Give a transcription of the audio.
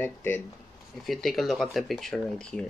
Connected. If you take a look at the picture right here.